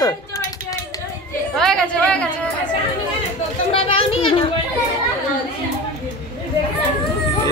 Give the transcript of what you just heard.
হয়ে গেছে, হয়ে গেছে, হয়ে গেছে। তোমরা।